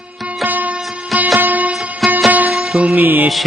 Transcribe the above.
তুমি এসে।